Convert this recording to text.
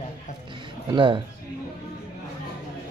না।